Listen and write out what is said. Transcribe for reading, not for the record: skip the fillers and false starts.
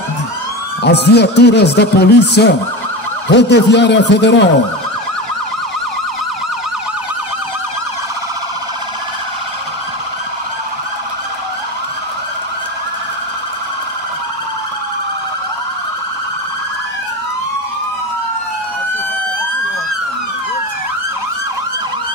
As viaturas da Polícia Rodoviária Federal.